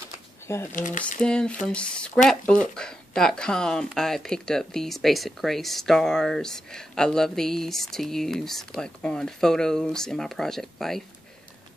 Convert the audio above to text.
Got those. Then from scrapbook.com, I picked up these BasicGrey stars. I love these to use like on photos in my project life.